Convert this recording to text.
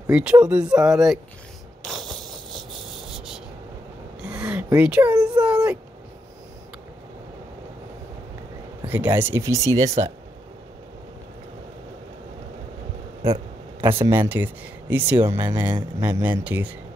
We trolled the Sonic. We trolled the Sonic. Okay, guys, if you see this, look. That's a man tooth. These two are my man tooth.